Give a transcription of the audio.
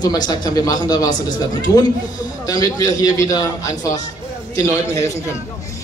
Wo wir gesagt haben, wir machen da was und das werden wir tun, damit wir hier wieder einfach den Leuten helfen können.